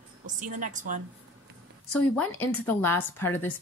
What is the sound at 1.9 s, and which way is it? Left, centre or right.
Speech, centre.